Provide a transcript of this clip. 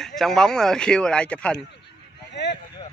Xong bóng kêu lại chụp hình.